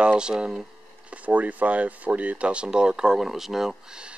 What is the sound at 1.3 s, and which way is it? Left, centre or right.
Speech, right.